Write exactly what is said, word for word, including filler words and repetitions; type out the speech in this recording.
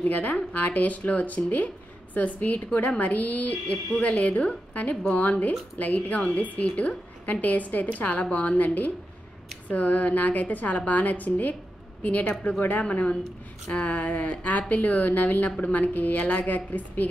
కదా, ఆ టేస్ట్లో వచ్చింది. సో స్వీట్ కూడా మరీ ఎక్కువగా లేదు, కానీ బాగుంది, లైట్గా ఉంది స్వీటు, కానీ టేస్ట్ అయితే చాలా బాగుందండి. సో నాకైతే చాలా బాగా నచ్చింది. తినేటప్పుడు కూడా మనం యాపిల్ నవిలినప్పుడు మనకి ఎలాగ క్రిస్పీగా.